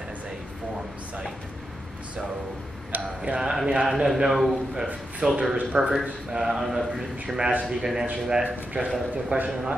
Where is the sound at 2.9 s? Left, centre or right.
Right.